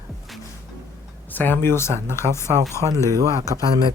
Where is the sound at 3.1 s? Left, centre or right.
Right.